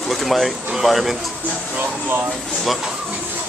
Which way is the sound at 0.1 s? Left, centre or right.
Centre.